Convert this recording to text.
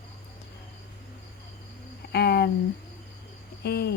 and A.